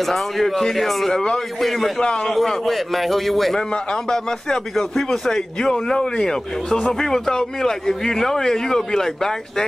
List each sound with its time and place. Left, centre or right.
0.0 s a man's voice: centre
1.1 s a man's voice: centre
1.6 s a man's voice: centre
2.0 s a man's voice: centre
2.3 s a man's voice: centre
3.7 s a man's voice: centre